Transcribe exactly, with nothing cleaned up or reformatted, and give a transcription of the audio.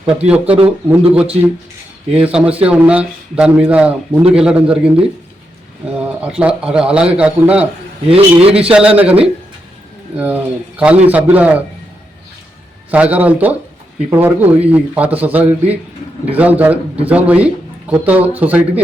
ప్రతి ఒక్కరూ ముందుకు వచ్చి ఏ సమస్య ఉన్నా దాని మీద ముందుకు వెళ్ళడం జరిగింది. ఆ, అట్లా అ- అలాగే కాకుండా ఏ ఏ విషయాలైనా కానీ ఆ, కాలనీ సభ్యుల సహకారాలతో ఇప్పటివరకు ఈ పాత society dissolve dissolve అయ్యి కొత్త సొసైటీని.